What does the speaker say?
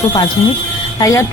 5 minute, তাই আর।